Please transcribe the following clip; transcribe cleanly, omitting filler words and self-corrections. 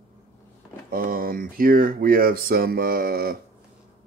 Here we have some